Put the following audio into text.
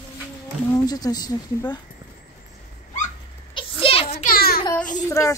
No, gdzie ten śnieg niby? Ścieżka! Strasznie.